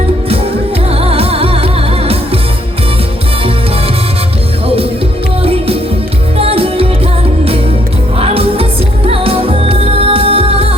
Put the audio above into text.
않더라. 거울머리 땅을 닿는 아름다운 사람아.